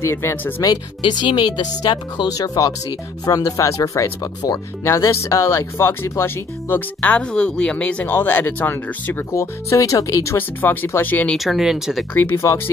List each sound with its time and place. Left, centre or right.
0.0 s speech: left
0.7 s speech: left
3.6 s speech: left
4.8 s speech: left
7.0 s speech: centre
9.3 s speech: left
10.3 s speech: left
11.3 s speech: centre
12.1 s speech: left